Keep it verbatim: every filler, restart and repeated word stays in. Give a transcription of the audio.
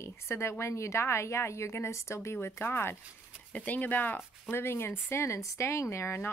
So that when you die, yeah, you're gonna still be with God. The thing about living in sin and staying there and not